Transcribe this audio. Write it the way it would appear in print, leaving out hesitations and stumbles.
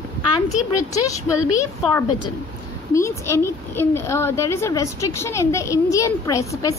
Anti-British will be forbidden. Means there is a restriction in the Indian press.